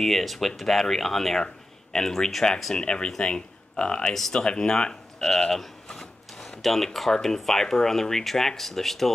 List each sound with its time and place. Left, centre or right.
0.0 s speech: centre